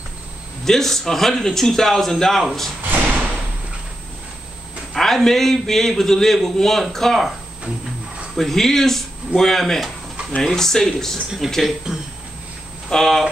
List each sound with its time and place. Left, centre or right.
0.7 s a man's voice: centre
2.9 s a sound: right
4.9 s a man's voice: centre
8.4 s a man's voice: centre
12.9 s a man's voice: centre